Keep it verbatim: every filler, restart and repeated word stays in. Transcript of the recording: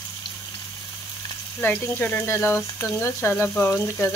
Lighting చూడండి ఎలా వస్తుందో, చాలా బాగుంది కదా.